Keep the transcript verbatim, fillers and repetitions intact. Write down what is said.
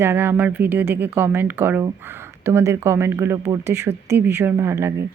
যারা আমার ভিডিও দেখে কমেন্ট করো, তোমাদের কমেন্টগুলো পড়তে সত্যি ভীষণ ভালো লাগে।